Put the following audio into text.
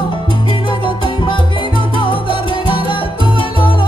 Y luego te imagino toda regalando el olor.